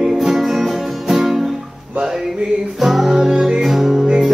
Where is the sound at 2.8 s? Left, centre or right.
Centre.